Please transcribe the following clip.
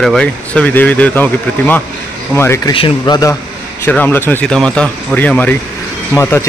अरे भाई सभी देवी देवताओं की प्रतिमा, हमारे कृष्ण राधा, श्री राम लक्ष्मण सीता माता और ये हमारी माता।